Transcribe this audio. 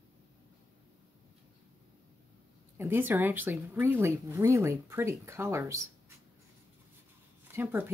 And these are actually really, really pretty colors. Tempera.